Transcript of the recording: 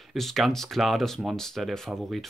Ist ganz klar das Monster der Favorit.